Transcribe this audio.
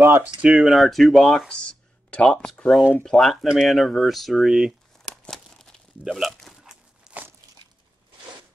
Box 2 in our 2 box Topps Chrome Platinum Anniversary. Double up.